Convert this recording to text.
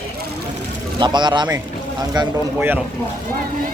Napakarami. Hanggang doon po yan, oh.